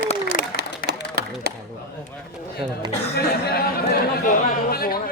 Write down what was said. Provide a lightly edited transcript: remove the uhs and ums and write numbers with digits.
ถ่ายรูปถ่ายรูป